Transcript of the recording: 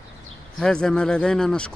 هذا ما لدينا، نشكر.